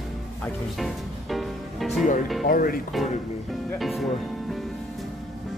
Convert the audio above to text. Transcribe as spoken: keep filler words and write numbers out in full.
I came here. So you already courted me Yeah. before.